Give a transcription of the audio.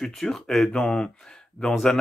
Futur, dans un